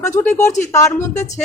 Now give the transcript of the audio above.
ছোটাছুটি করছি, তার মধ্যে।